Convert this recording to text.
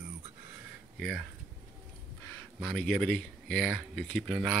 Yeah. Mommy Gibbity, yeah, you're keeping an eye.